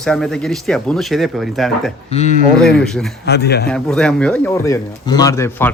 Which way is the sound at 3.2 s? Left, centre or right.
Left.